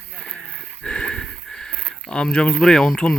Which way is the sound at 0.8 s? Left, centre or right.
Centre.